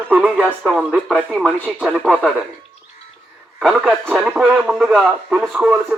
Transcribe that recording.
తెలియజేస్తా ఉంది, ప్రతి మనిషి చనిపోతాడని. కనుక చనిపోయే ముందుగా తెలుసుకోవాల్సిన.